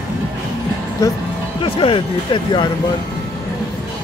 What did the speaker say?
Just go ahead and hit the item button.